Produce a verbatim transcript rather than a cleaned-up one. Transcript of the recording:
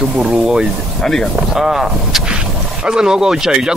Tomborova izi. Handika. Ah. Asani wako chai.